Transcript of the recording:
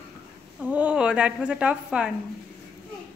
Oh, that was a tough one.